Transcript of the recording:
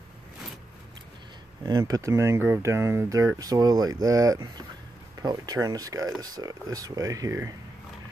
And put the mangrove down in the dirt soil like that. Probably turn this guy this way here.